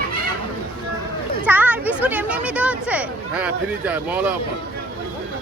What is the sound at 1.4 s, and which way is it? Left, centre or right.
Speech, centre.